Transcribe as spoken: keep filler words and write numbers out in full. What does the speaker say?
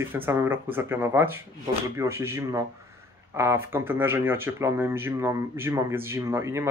W tym samym roku zapianować, bo zrobiło się zimno, a w kontenerze nieocieplonym zimną, zimą jest zimno i nie ma.